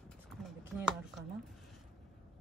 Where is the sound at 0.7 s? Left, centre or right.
Centre.